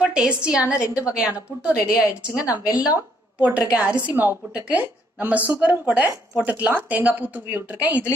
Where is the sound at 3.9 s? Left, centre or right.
Right.